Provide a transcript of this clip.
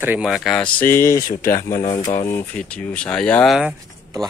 Terima kasih sudah menonton video saya. Telah.